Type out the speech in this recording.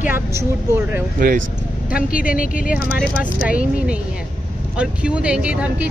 कि आप झूठ बोल रहे हो। धमकी देने के लिए हमारे पास टाइम ही नहीं है। और क्यों देंगे धमकी?